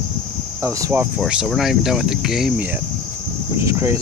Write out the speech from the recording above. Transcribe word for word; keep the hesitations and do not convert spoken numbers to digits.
of Swap Force, so we're not even done with the game yet, which is crazy.